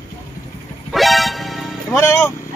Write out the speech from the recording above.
Imo na, no?